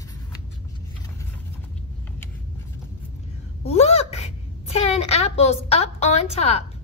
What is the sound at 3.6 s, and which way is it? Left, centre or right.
A woman's voice, centre.